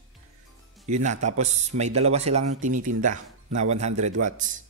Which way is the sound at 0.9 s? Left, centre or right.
Centre.